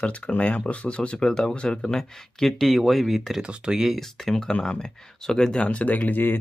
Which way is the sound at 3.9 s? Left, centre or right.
Centre.